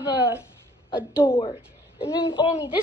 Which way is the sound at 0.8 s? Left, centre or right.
Centre.